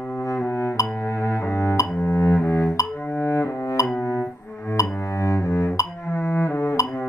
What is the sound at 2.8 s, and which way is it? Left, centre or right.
Music, left.